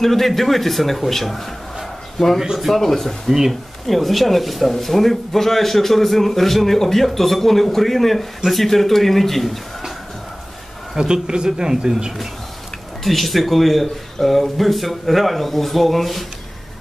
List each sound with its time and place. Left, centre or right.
0.0 s speech: centre
2.6 s speech: centre
3.3 s speech: centre
3.8 s speech: centre
11.0 s speech: right
13.0 s speech: centre